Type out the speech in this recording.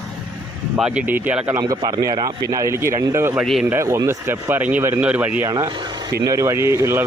ബാക്കി ഡീറ്റെയിലൊക്കെ നമുക്ക് പറഞ്ഞു തരാം. പിന്നെ അതിലേക്ക് രണ്ട് വഴിയുണ്ട്. ഒന്ന് സ്റ്റെപ്പ് ഇറങ്ങി വരുന്ന ഒരു വഴിയാണ്. പിന്നെ ഒരു വഴി ഉള്ളത്.